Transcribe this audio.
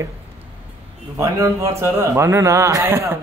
भन्नु पर्छ र? भन्नु न।